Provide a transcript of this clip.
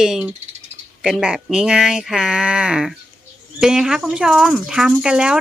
กันแบบง่ายๆค่ะ เป็นไงคะคุณผู้ชมทำกันแล้ว